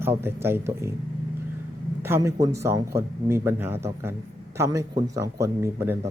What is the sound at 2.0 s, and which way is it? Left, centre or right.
Speech, centre.